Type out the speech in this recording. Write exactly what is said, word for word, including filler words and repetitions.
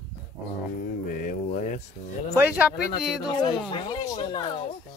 Hum, meu, olha só. Foi já pedido um.